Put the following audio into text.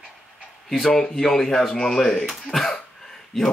He only has one leg. Yo,